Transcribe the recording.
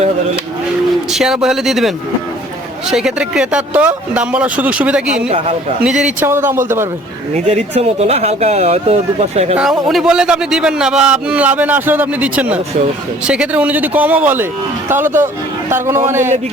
হাজার হলে। 96 হলে দিয়ে দিবেন। সেই ক্ষেত্রে ক্রেতার তো দাম বলার সুযোগ সুবিধা কি? হালকা, হালকা। নিজের ইচ্ছা মতো দাম বলতে পারবে? নিজের ইচ্ছে মতো না, হালকা হয়তো 2-500 1000। উনি বললে তো আপনি দিবেন না, বা আপনার লাভে না আসলেও তো আপনি দিচ্ছেন না। অবশ্যই অবশ্যই। সেক্ষেত্রে উনি যদি কমও বলে তাহলে তো তার কোনো মানে। বললে।